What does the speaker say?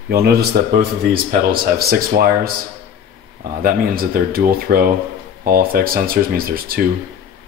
You'll notice that both of these pedals have 6 wires. That means that they're dual throw Hall effect sensors, means there's 2.